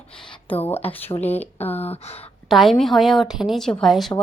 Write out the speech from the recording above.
তো অ্যাকচুয়ালি টাইমই হয়ে ওঠেনি যে ভয়েস ওভার।